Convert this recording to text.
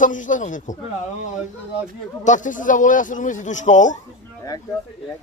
Tam můžeš lehnout, Jirko. Tak ty si zavolej, já se domluvím s Jituškou.